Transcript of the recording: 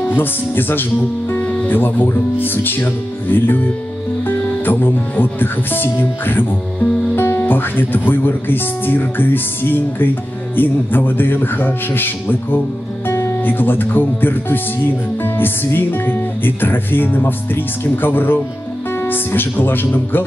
Нос не зажму, Беломором, Сучаном, Вилюем, домом отдыха в синем Крыму. Пахнет выворкой, стиркою, синькой и на ВДНХ шашлыком, и глотком пертусина, и свинкой, и трофейным австрийским ковром, свежеглаженным.